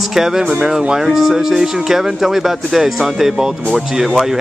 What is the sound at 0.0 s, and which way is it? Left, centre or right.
Speech, centre.